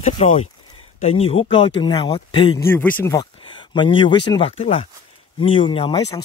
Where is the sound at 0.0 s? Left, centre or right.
Left.